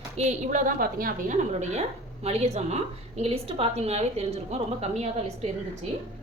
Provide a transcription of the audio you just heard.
இவ்வளோ தான் பார்த்தீங்க அப்படின்னா நம்மளுடைய மளிகை ஜாமான். நீங்கள் லிஸ்ட்டு பார்த்தீங்கன்னாவே தெரிஞ்சிருக்கும், ரொம்ப கம்மியாக தான் லிஸ்ட்டு இருந்துச்சு.